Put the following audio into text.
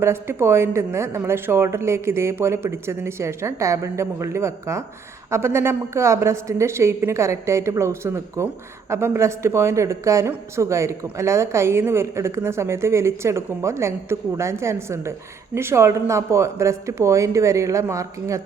Breast പോയിന്റിൽ നിന്ന് നമ്മളെ ഷോൾഡറിലേക്ക് ഇതേപോലെ പിടിച്ചതിന് ശേഷം ടേബിളിന്റെ മുകളിൽ വെക്കാം. അപ്പം തന്നെ നമുക്ക് ആ ബ്രസ്റ്റിന്റെ ഷേപ്പിന് കറക്റ്റായിട്ട് ബ്ലൗസ് നിൽക്കും. അപ്പം ബ്രസ്റ്റ് പോയിന്റ് എടുക്കാനും സുഖമായിരിക്കും. അല്ലാതെ കയ്യിൽ നിന്ന് എടുക്കുന്ന സമയത്ത് വലിച്ചെടുക്കുമ്പോൾ ലെങ്ത്ത് കൂടാൻ ചാൻസ് ഉണ്ട്. ഇനി ഷോൾഡറിൽ നിന്ന് ആ ബ്രസ്റ്റ് പോയിന്റ് വരെയുള്ള മാർക്കിങ്.